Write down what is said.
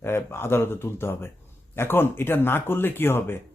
আদালতে তুলতে হবে। এখন এটা না করলে কি হবে?